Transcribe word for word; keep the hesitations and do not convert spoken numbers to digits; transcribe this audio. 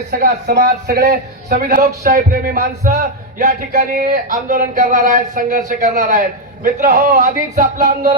सगळा समाज, सगळे संविधान, लोकशाही प्रेमी माणसं या ठिकाणी आंदोलन करणार आहेत, संघर्ष करणार आहेत. मित्र हो, आधीच आपलं आंदोलन.